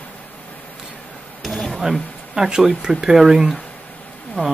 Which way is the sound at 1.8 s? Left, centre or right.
Centre.